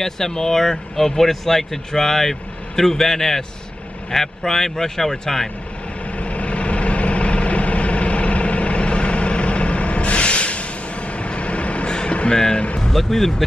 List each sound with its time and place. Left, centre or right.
0.0 s speech: centre
6.1 s vehicle: left
12.3 s speech: left
12.5 s vehicle: left
12.9 s speech: centre